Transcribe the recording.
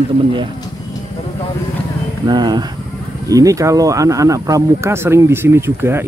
Teman-teman ya. Nah, ini kalau anak-anak pramuka sering di sini juga.